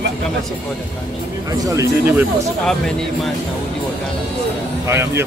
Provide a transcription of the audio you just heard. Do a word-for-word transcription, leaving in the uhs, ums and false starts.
To come and support the country. Exactly, in any way possible. How many months now would you wɔ Ghana? I am here.